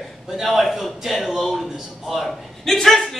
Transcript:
But now I feel dead alone in this apartment. Nutritionist!